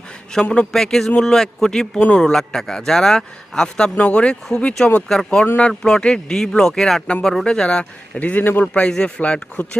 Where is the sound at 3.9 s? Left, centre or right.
Left.